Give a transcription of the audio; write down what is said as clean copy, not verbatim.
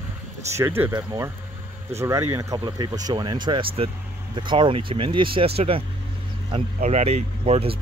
It should do a bit more. There's already been a couple of people showing interest that the car only came into us yesterday, and already word has